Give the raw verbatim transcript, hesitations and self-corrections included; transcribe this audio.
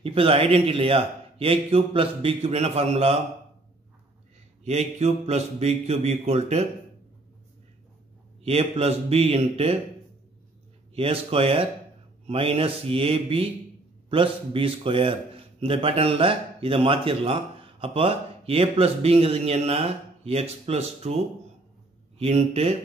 இப்போ இது ஐடென்டிட்டி இல்லையா? A cube plus B cube என்ன formula? A cube plus b cube equal to a plus b into a square minus ab plus b square. இந்த பேட்டர்னில் இதை மாற்றிடலாம். அப்போ ஏ ப்ளஸ் பிங்கிறது இங்கே என்ன? X plus two into.